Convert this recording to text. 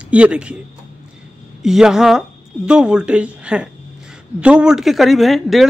ये देखिए, यहाँ 2 वोल्टेज हैं, 2 वोल्ट के करीब है, 1.5।